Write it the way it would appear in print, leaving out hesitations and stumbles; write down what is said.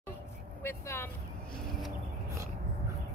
With.